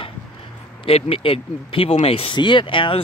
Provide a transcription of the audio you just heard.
People may see it as